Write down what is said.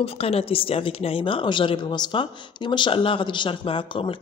في قناة Tester avec نعيمه وجرب الوصفة. اليوم ان شاء الله غادي نشارك معكم.